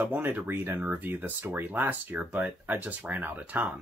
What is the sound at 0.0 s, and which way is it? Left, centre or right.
Speech, right.